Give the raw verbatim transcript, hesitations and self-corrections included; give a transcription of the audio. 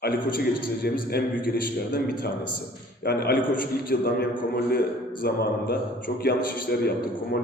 Ali Koç'a geliştireceğimiz en büyük eleştirilerden bir tanesi. Yani Ali Koç ilk yıl Damien Comolli zamanında çok yanlış işler yaptı. Comolli.